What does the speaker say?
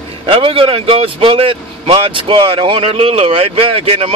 Have a good one, Ghost Bullet. Mod Squad, Honolulu, right back in a moment.